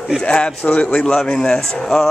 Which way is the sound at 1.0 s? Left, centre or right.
Centre.